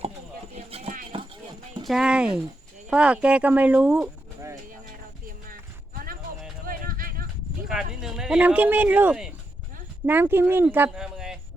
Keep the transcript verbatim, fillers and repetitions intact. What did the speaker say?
จะเตรียมไม่ได้เนาะเตรียมไม่ ใช่ พ่อแกก็ไม่รู้ เดี๋ยวยังไงเราเตรียมมาเอาน้ำอบด้วยเนาะไอ้เนาะ ขาดนิดนึงนะ แล้วน้ำขี้มิ้นลูก น้ำขี้มิ้นกับ ทำไง